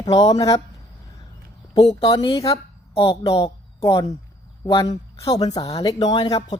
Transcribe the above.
พร้อมนะครับ ปลูกตอนนี้ครับออกดอกก่อนวันเข้าพรรษาเล็กน้อยนะครับพอ